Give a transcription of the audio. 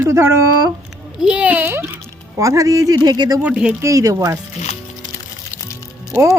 একটু ধরো। কথা দিয়েছি ঢেকে দেবো, ঢেকেই দেবো আজকে। ও।